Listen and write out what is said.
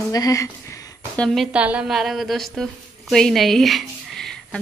हुआ है, सब में ताला मारा हुआ दोस्तों, कोई नहीं है। हम।